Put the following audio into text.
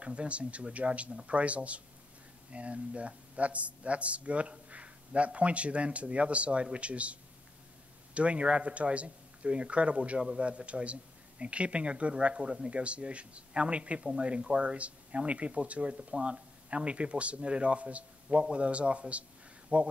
Convincing to a judge than appraisals, and that's good. That points you then to the other side, which is doing your advertising, doing a credible job of advertising, and keeping a good record of negotiations. How many people made inquiries? How many people toured the plant? How many people submitted offers? What were those offers? What